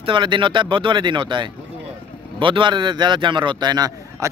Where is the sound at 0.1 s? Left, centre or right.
Right.